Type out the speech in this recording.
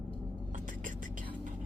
어떻게 어떻게.